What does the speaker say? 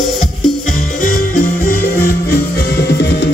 (no speech)